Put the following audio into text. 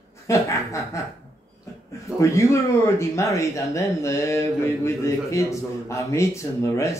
But you were already married, and then with the kids, Amit and the rest.